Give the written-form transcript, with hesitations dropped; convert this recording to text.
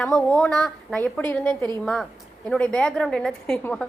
நம்ம ஓனா நான் எப்படி இருந்தேன் தெரியுமா, என்னுடைய பேக்ரவுண்ட் என்ன தெரியுமா?